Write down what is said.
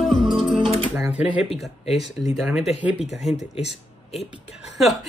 La canción es épica, es literalmente es épica, gente, es épica.